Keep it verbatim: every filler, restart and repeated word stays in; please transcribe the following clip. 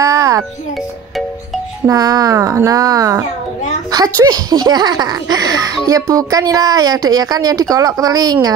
Nah, nah. Hacuy ya. Ya bukan lah ya, Dek, ya kan yang dikolok ke telinga.